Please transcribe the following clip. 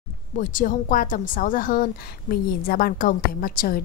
Buổi chiều hôm qua tầm 6 giờ hơn, mình nhìn ra ban công thấy mặt trời.